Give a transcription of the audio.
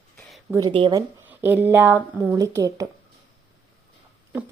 ഗുരുദേവൻ എല്ലാം മൂളിക്കേട്ടു.